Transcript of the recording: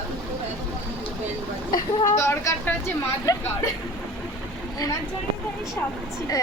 দরকারটা হচ্ছে মা দুর্গার, ওনার জন্য তো আমি সাজছি।